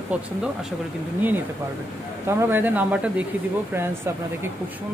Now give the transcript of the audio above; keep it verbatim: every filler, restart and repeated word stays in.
পছন্দ আশা করি কিন্তু নিয়ে নিতে পারবেন। তো আমরা ভাইদের নাম্বারটা দেখিয়ে দিব ফ্রেন্ডস, আপনাদেরকে খুব সুন্দর।